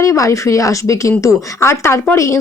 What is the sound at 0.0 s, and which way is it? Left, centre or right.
Speech, left.